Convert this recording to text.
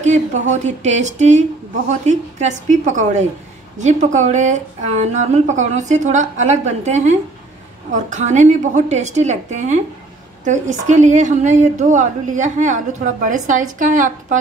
के बहुत ही टेस्टी, बहुत ही क्रिस्पी पकौड़े। ये पकौड़े नॉर्मल पकौड़ों से थोड़ा अलग बनते हैं और खाने में बहुत टेस्टी लगते हैं। तो इसके लिए हमने ये 2 आलू लिया है। आलू थोड़ा बड़े साइज़ का है, आपके पास।